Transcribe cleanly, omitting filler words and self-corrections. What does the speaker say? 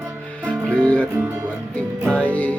เครือด่วนวิ่งไป